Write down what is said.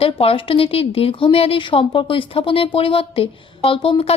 পররাষ্ট্রনীতির দীর্ঘমেয়াদী সম্পর্ক স্থাপনের পরিবর্তে স্বল্পকালীন।